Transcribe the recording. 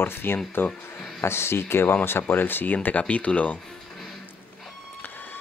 Así que vamos a por el siguiente capítulo.